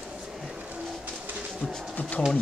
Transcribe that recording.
不脱离。